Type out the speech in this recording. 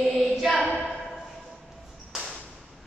Jump.